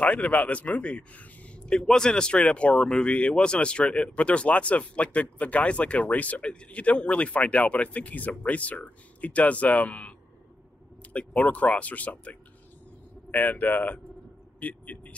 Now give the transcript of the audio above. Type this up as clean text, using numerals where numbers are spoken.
Excited about this movie. It wasn't a straight up horror movie. It wasn't a straight, but there's lots of like the guy's like a racer. You don't really find out, but I think he's a racer. He does like motocross or something. And you